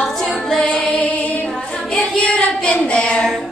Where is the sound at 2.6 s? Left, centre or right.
Left.